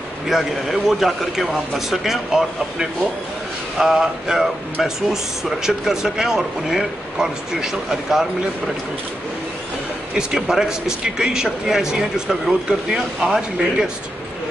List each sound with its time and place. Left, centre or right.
0.3 s a man's voice: centre
10.1 s speech: centre